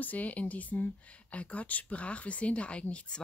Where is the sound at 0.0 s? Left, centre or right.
Left.